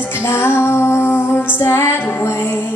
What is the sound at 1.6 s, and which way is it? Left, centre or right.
Music, left.